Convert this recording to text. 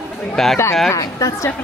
Backpack? That's definitely.